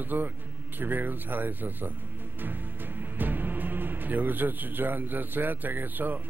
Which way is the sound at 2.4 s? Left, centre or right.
Right.